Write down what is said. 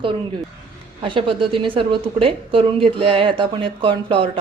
करून घेऊ. अशा पद्धतीने सर्व तुकडे करून घेतले आहे. आता आपण यात कॉर्नफ्लॉवर.